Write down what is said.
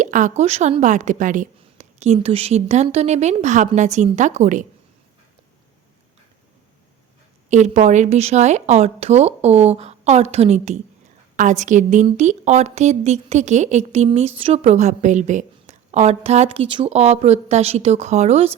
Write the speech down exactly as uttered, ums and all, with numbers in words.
আকর্ষণ বাড়তে পারে, কিন্তু সিদ্ধান্ত নেবেন ভাবনা চিন্তা করে। এর পরের বিষয় অর্থ ও অর্থনীতি। আজকের দিনটি অর্থের দিক থেকে একটি মিশ্র প্রভাব ফেলবে, অর্থাৎ কিছু অপ্রত্যাশিত খরচ।